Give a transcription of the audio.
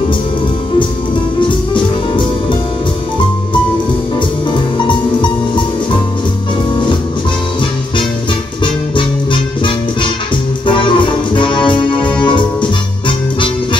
(no speech)